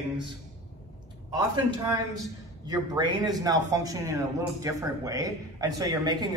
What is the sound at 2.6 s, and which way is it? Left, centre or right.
Speech, centre.